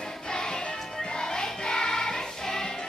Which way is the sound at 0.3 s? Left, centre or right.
Left.